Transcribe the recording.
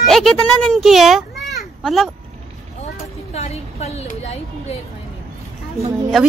ये कितने दिन की है? मतलब 25 तारीख कल हो जाएगी पूरे एक महीने। अभी।